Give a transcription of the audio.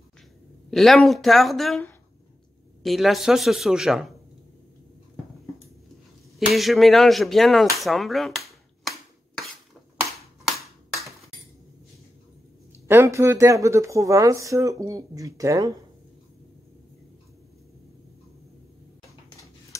La moutarde et la sauce soja. Et je mélange bien ensemble. Un peu d'herbe de Provence ou du thym.